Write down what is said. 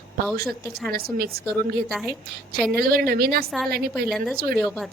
पाहू शकता, छान असं मिक्स करून घेत आहे. चॅनलवर नवीन असाल आणि पहिल्यांदाच व्हिडिओ पाहत.